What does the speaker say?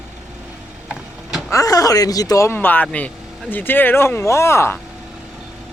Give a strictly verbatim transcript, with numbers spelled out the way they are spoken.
อ้าวเล่นขี้ตมบาทนี่อันที่เท่ลงบ่